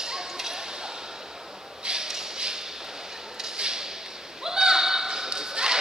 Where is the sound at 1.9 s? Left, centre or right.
Centre.